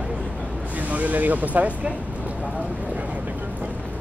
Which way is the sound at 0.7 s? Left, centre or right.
Right.